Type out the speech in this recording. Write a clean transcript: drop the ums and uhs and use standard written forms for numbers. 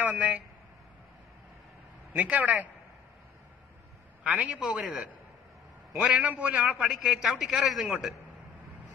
വന്നേ, നിക്കവിടെ, അനങ്ങി പോകരുത്. ഒരെണ്ണം പോലും ആ പടി ചവിട്ടി കയറരുത് ഇങ്ങോട്ട്.